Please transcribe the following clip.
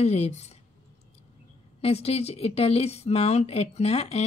Reefs. Next is Italy's Mount Etna and